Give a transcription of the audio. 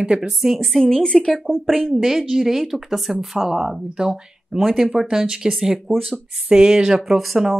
Sem nem sequer compreender direito o que está sendo falado. Então, é muito importante que esse recurso seja profissional.